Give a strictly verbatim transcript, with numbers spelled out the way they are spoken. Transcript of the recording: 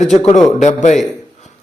చిక్కుడు డెబ్బై.